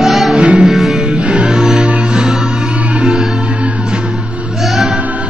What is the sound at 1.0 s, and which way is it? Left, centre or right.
Music, right.